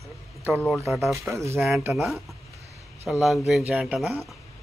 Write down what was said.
12 volt adapter. This is antenna, so long range antenna.